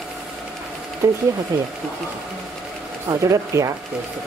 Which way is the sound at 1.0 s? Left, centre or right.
Right.